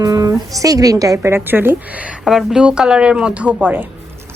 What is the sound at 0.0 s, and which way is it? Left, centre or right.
Speech, right.